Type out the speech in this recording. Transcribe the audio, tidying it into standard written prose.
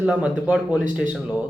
జిల్లా మద్దిపాడు పోలీస్ స్టేషన్లో.